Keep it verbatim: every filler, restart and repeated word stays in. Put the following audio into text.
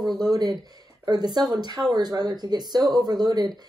Overloaded, or the cell phone towers rather, could get so overloaded.